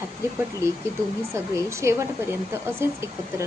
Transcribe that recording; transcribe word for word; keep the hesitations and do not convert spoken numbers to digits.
खात्री पटली की तुम्ही सगळे शेवटपर्यंत असेच एकत्र.